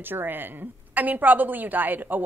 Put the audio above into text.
You're in. I mean, probably you died a